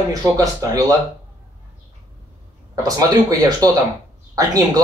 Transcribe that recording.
Мешок оставила. А посмотрю-ка я, что там одним глазом.